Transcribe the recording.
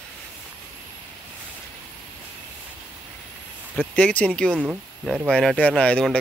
പ്രത്യേകിച്ച് എനിക്ക് തോന്നുന്നു ഞാൻ വയനാട്ടുകാരനായതുകൊണ്ട്.